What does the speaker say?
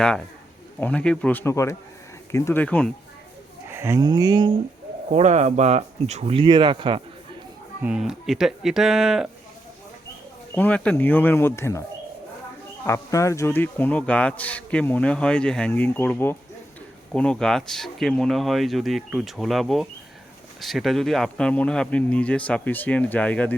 যায়? অনেকেই প্রশ্ন করে, কিন্তু দেখুন, হ্যাঙ্গিং করা বা ঝুলিয়ে রাখা, এটা কোনো একটা নিয়মের মধ্যে নয়। আপনার যদি কোনো গাছকে মনে হয় যে হ্যাঙ্গিং করব, কোনো গাছকে মনে হয় যদি একটু ঝোলাবো, সেটা যদি আপনার মনে হয় আপনি নিজে সাফিসিয়েন্ট জায়গা।